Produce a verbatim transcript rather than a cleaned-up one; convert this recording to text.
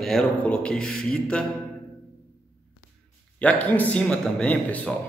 Eu coloquei fita. E aqui em cima também, pessoal,